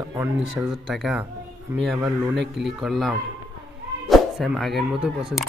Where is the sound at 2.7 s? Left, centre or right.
Centre.